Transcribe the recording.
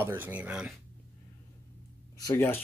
Bothers me, man. So yes.